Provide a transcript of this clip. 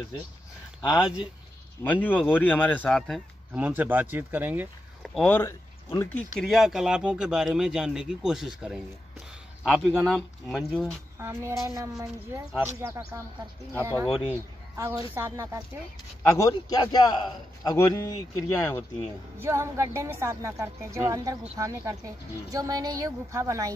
से आज मंजू अघोरी हमारे साथ हैं, हम उनसे बातचीत करेंगे और उनकी क्रियाकलापों के बारे में जानने की कोशिश करेंगे। आप ही का नाम मंजू है? हाँ, मेरा नाम मंजू है। पूजा का काम करती हूँ। आप अघोरी हैं? अघोरी साधना करती हूँ। अघोरी क्या क्या अघोरी क्रियाएं होती हैं? जो हम गड्ढे में साधना करते हैं, जो अंदर गुफा में करते हैं, जो मैंने ये गुफा बनाई।